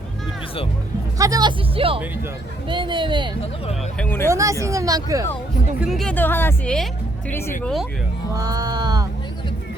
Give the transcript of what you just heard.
우리 비서 가져가십시오. 매니저. 네네네. 야, 행운의 원하시는 만큼 금괴도 하나씩 드리시고. 금괴야. 와.